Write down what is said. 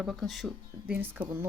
Bakın şu deniz kabuğunun.